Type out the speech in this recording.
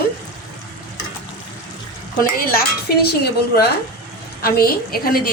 এখন এই লাস্ট ফিনিশিংয়ে বন্ধুরা আমি এখানে দিয়ে